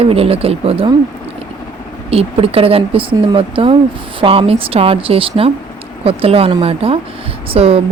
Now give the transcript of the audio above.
వీడియోలోకి వెళ్ళిపోదాం. ఇప్పుడు ఇక్కడ కనిపిస్తుంది మొత్తం ఫార్మింగ్ స్టార్ట్ చేసిన కొత్తలో అనమాట. సో.